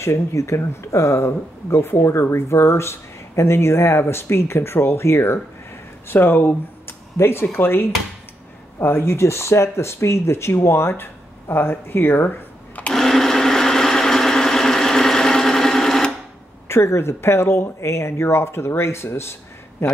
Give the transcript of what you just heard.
You can go forward or reverse, and then you have a speed control here. So basically, you just set the speed that you want here. Trigger the pedal, and you're off to the races. Now